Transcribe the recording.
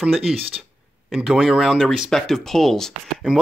From the east and going around their respective poles. And